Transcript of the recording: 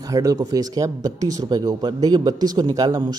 Hurdle को face किया 32 रुपए के ऊपर। देखिए 32 को निकालना मुश्किल।